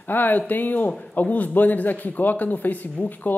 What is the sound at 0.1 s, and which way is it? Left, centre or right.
Speech, left.